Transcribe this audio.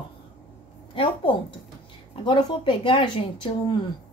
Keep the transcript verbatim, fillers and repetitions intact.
É o ponto. Agora, eu vou pegar, gente, um...